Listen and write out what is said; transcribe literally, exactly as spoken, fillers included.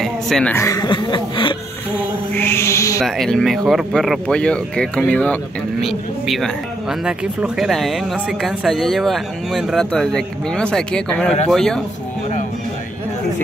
Cena. El mejor perro pollo que he comido en mi vida. Banda, qué flojera, ¿eh? No se cansa, ya lleva un buen rato desde que vinimos aquí a comer el pollo. Sí.